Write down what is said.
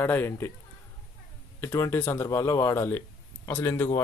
ఏంటి, ఎటువంటి సందర్భాల్లో వాడాలి, అసలు ఎందుకు?